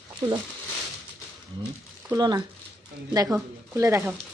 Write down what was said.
খুলো, খুলো না, দেখো, খুলে দেখাও।